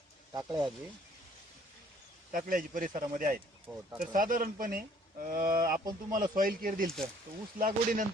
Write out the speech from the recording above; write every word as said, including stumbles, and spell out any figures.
टाकळे आजी. टाकळ्याची परिसरामध्ये आहेत. हो. तर साधारणपणे अं, आपण तुम्हाला सॉईल केअर दिलं तर ऊस लागवडीनंतर.